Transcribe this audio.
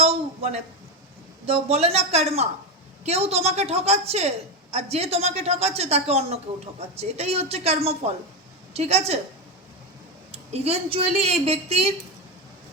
মানে বলে না কর্মা, কেউ তোমাকে ঠকাচ্ছে আর যে তোমাকে ঠকাচ্ছে তাকে অন্য কেউ ঠকাচ্ছে, এটাই হচ্ছে কর্মফল, ঠিক আছে? ইভেনচুয়ালি এই ব্যক্তির।